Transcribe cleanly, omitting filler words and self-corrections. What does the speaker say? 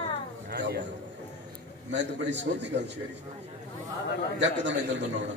کیا بات۔ میں تو بڑی سوہنی گل چھیڑی، یکدم ادھر دونوں۔